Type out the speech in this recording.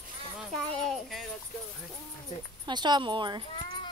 Come on. Okay, let's go. I saw more.